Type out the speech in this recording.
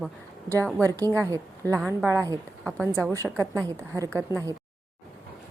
ज्या वर्किंग आहेत, लहान बाळ आहेत, आपण जाऊ शकत नाहीत, हरकत नाहीत.